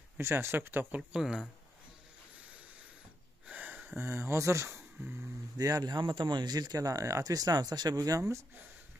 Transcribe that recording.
O'sha hisob kitob qilib qilinadi. Hozir deyarli hamma tomonga жилка lar, отвес larni tashlab bo'lganmiz.